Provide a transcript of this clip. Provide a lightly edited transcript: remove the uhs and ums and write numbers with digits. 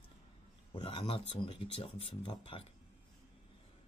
Oder Amazon, da gibt es ja auch einen Fünferpack.